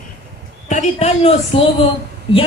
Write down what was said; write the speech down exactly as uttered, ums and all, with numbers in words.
Та вітального слово я.